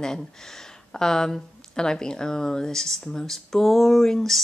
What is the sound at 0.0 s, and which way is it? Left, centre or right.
Speech, centre.